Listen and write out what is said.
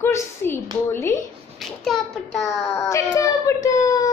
कुर्सी बोली चटापटा चटापटा।